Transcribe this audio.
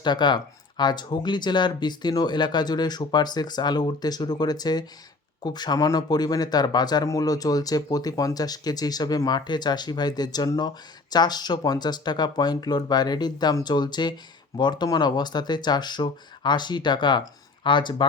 টাকা। আজ হুগলি জেলার বিস্তীর্ণ এলাকা জুড়ে সুপার সিক্স আলু উঠতে শুরু করেছে। খুব সামান্য পরিমাণে তার বাজার মূল্য চলছে প্রতি 50 কেজি হিসাবে মাঠে চাষি ভাইদের জন্য 450 টাকা। পয়েন্ট লোড বা রেডির দাম চলছে বর্তমান অবস্থাতে 480 টাকা। আজ।